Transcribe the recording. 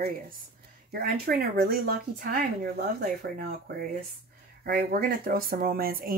Aquarius. You're entering a really lucky time in your love life right now, Aquarius. All right, we're going to throw some romance.